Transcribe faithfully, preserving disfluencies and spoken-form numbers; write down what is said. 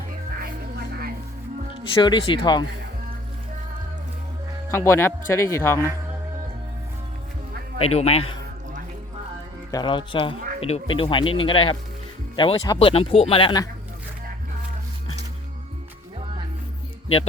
เชอรี่สีทอง ข้างบนนะครับเชอรี่สีทองนะ ไปดูไหม เดี๋ยวเราจะไปดูไปดูหอยนิดนึงก็ได้ครับ แต่ว่าเช้าเปิดน้ำพุมาแล้วนะ เดี๋ยว